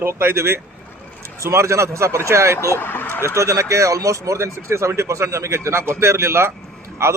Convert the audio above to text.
ಹೋಗ್ತಾ ಇದ್ದೀವಿ. ಸುಮಾರು ಜನ ಹೊಸ ಪರಿಚಯ ಆಯಿತು. ಎಷ್ಟೋ ಜನಕ್ಕೆ almost more than 60-70% ನಮಗೆ ಜನ ಗೊತ್ತೇ ಇರಲಿಲ್ಲ. ಆದರೂ.